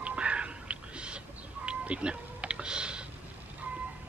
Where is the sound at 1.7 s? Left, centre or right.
Right.